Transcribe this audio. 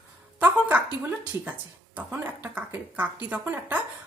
তখন কাকটি বলল, ঠিক আছে। তখন একটা কাকটি তখন একটা